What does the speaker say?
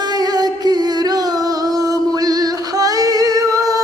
يا كرام الحيوان.